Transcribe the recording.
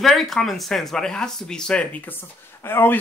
Very common sense, but it has to be said because I always.